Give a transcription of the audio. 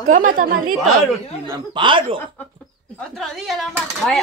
Coma tamalito. Amparo, sin amparo. Otro día la más.